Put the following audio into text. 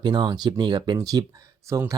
พี่น้องคลิปนี้ก็เป็นคลิปส่ง